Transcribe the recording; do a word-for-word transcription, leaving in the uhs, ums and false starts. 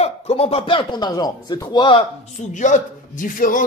Comment pas perdre ton argent? C'est trois sougiotes différentes.